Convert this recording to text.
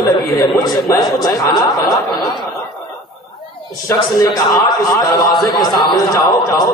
लगी है, मैं कुछ खाना तलब। उस शख्स ने कहा, इस दरवाजे के सामने जाओ।